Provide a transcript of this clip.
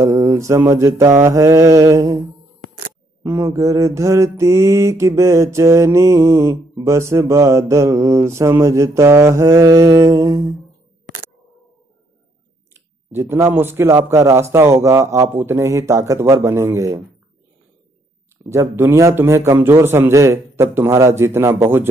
समझता है, मगर धरती की बेचैनी बस बादल समझता है। जितना मुश्किल आपका रास्ता होगा, आप उतने ही ताकतवर बनेंगे। जब दुनिया तुम्हें कमज़ोर समझे, तब तुम्हारा जीतना बहुत।